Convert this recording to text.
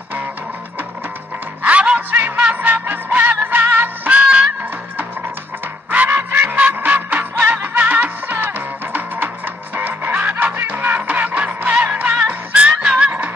I don't treat myself as well as I should. I don't treat myself as well as I should. I don't treat myself as well as I should.